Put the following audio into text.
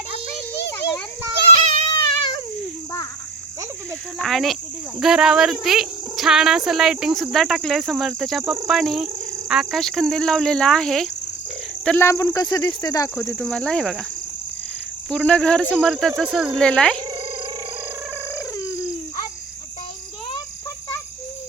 आणि घरावरती छान असं लाइटिंग सुद्धा टाकलंय समर्थच्या पप्पानी. आकाश कंदील लावलेला आहे. तर लांबून कसं दिसते दाखवते तुम्हाला. हे बघा, पूर्ण घर समर्थाचं सजलेलं आहे. फटाएंगे फटाके.